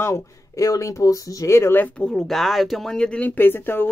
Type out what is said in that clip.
Eu limpo sujeira, eu levo por lugar, eu tenho mania de limpeza, então eu